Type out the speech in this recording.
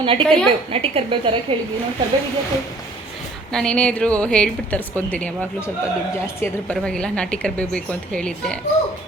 ನಾಟಿ ಕರ್ಬೇವು, ನಾಟಿ ಕರ್ಬೇವು ತರಕ್ಕೆ ಹೇಳಿದ್ವಿ. ನೋಡಿ, ಕರ್ಬೇವು ಇದೆಯಾ? ನಾನೇನೇ ಇದ್ರೂ ಹೇಳ್ಬಿಟ್ಟು ತರಿಸ್ಕೊತೀನಿ ಯಾವಾಗಲೂ. ಸ್ವಲ್ಪ ದುಡ್ಡು ಜಾಸ್ತಿ ಆದರೂ ಪರವಾಗಿಲ್ಲ, ನಾಟಿ ಕರ್ಬೇವು ಬೇಕು ಅಂತ ಹೇಳಿದ್ದೆ.